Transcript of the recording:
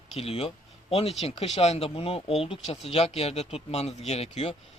Etkiliyor. Onun için kış ayında bunu oldukça sıcak yerde tutmanız gerekiyor.